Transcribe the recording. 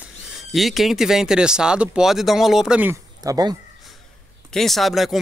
E quem tiver interessado pode dar um alô pra mim, tá bom? Quem sabe nós